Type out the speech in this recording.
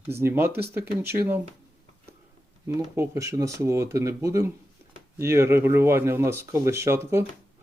Зніматись таким чином. Ну, поки що насилувати не будемо. Є регулювання у нас колещатка.